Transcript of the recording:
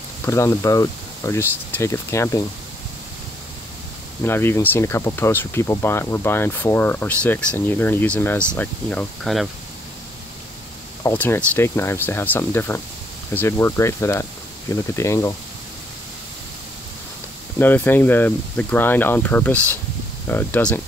Put it on the boat, or just take it for camping. I mean, I've even seen a couple posts where people were buying 4 or 6, and they're going to use them as, like, you know, kind of alternate steak knives to have something different, because it'd work great for that if you look at the angle. Another thing, the grind on purpose doesn't